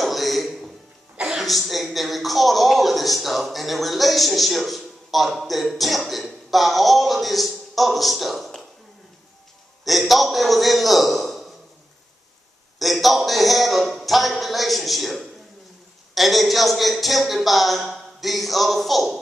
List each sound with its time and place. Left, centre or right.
0.0 s a sound: centre
1.3 s a man's voice: centre
9.8 s a man's voice: centre
12.7 s a man's voice: centre